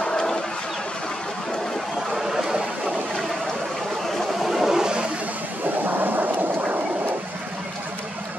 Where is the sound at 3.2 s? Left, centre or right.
Centre.